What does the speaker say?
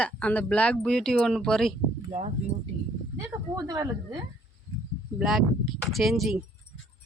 அந்த black beauty ஒன்று பொறி. பிளாக் பியூட்டி இதே பூ வந்து வேலை இருக்குது. Black changing.